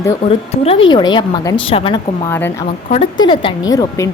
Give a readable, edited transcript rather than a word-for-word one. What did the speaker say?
ஒரு துறவியோடைய மகன் ஸ்ரவணகுமாரன். அவன் குடத்துல தண்ணியை ரொப்பின்னு.